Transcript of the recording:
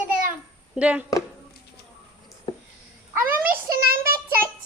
দিলাম। দে। আমার মিষ্টি নাই।